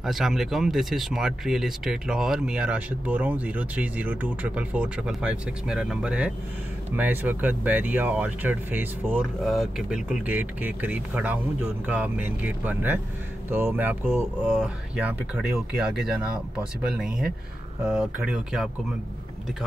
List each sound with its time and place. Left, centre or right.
0.0 s speech: centre